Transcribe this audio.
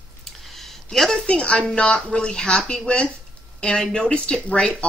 The other thing I'm not really happy with, and I noticed it right